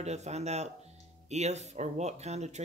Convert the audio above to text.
To find out if or what kind of